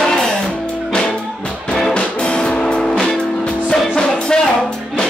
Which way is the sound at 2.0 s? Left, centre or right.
Left.